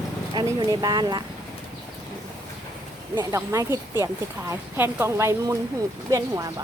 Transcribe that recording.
อันนี้อยู่ในบ้านละ เนี่ย ดอกไม้ที่เตรียมจะขาย แพนกล้องไว้หมุนเวียนหัวบ่